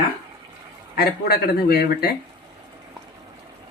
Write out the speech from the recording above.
അരപ്പൂടെ കിടന്ന് വേവട്ടെ.